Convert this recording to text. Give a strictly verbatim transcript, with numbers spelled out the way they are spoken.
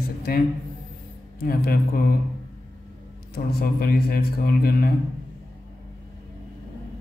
सकते हैं। यहाँ पे आपको थोड़ा सा ऊपर की साइड स्क्रॉल करना है।